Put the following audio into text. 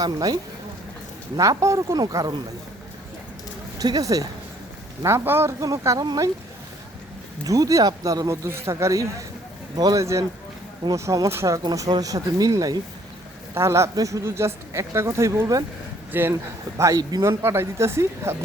নাই, না পাওয়ার কোনো কারণ নাই, ঠিক আছে? না পাওয়ার কোনো কারণ নাই। যদি আপনার মধ্যস্থতাকারী বলে যে কোনো সমস্যা, কোনো শহরের সাথে মিল নাই, তাহলে আপনি শুধু জাস্ট একটা কথাই বলবেন যে ভাই বিমান পাঠাই দিতেছি, আপনি।